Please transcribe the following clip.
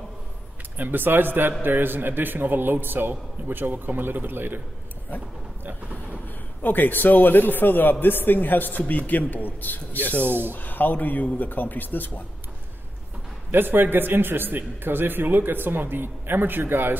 And besides that, there is an addition of a load cell, which I will come a little bit later. All right. Yeah. Okay, so a little further up, this thing has to be gimbaled. Yes. So how do you accomplish this one? That's where it gets interesting, because if you look at some of the amateur guys